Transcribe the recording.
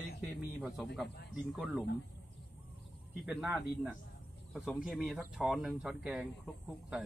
เคมีผสมกับดินก้นหลุม ที่เป็นหน้าดินน่ะ ผสมเคมีสักช้อนหนึ่งช้อนแกงคลุกๆใส่